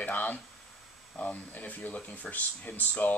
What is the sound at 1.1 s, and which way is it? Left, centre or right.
Speech, left.